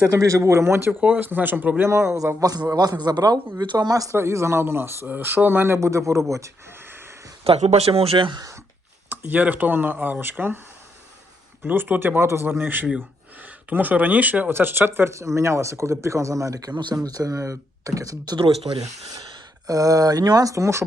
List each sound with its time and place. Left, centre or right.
0.1 s speech: right
0.9 s speech: centre
1.8 s speech: right
4.1 s speech: right
6.7 s wheeze: right
8.4 s speech: right
9.0 s speech: right
11.6 s speech: right
19.6 s speech: right